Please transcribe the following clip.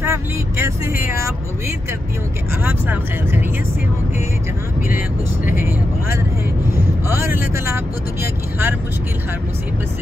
Family, कैसे हैं आप? उम्मीद करती हूँ कि आप सब खैर खैरियत से होंगे, जहाँ भी रहें खुश रहें, आबाद रहें और अल्लाह ताला आपको दुनिया की हर मुश्किल, हर मुसीबत से।